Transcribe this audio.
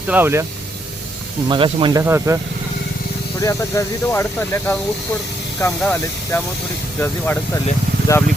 लावल्या मगाशी म्हटल्यासारखं थोडी आता गर्दी तर वाढत चालली आहे, कारण ऊसतोड कामगार आले, त्यामुळे थोडी गर्दी वाढत चालली आहे. तिथं आपली.